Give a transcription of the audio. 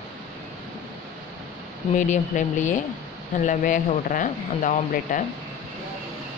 Medium ஃப்ளேம்லேயே நல்லா வேக விடுறேன் அந்த ஆம்லேட்டை.